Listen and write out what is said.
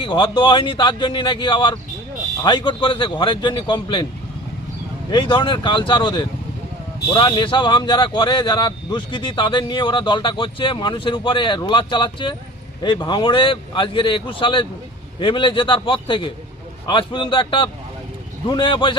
ঘর দেওয়া হয়নি তার জন্য নাকি আবার হাইকোর্ট করেছে ঘরের জন্য কমপ্লেন। এই ধরনের কালচার ওদের। ওরা নেশা ভাম যারা করে, যারা দুষ্কৃতী, তাদের নিয়ে ওরা দলটা করছে, মানুষের উপরে রোলার চালাচ্ছে। এই ভাঙড়ে আজকের 21 সালে এমএলএ জেতার পর থেকে আজ পর্যন্ত একটা 2 নয়া পয়সা।